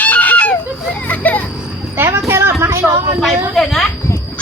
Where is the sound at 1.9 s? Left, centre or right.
Right.